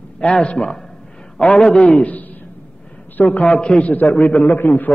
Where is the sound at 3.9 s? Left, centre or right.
Left.